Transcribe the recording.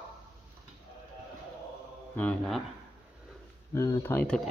Rồi đó. Thấy thức.